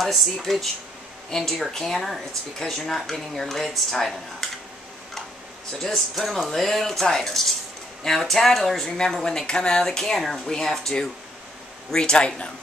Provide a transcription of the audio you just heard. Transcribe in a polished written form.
Of seepage into your canner, it's because you're not getting your lids tight enough. So just put them a little tighter. Now with Tattlers, remember when they come out of the canner, we have to retighten them.